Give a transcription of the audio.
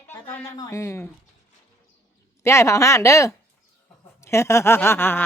ไปตอนจักหน่อย พี่อ้ายเผาห่านเด้อ